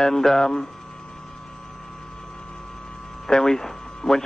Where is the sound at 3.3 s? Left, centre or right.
Centre.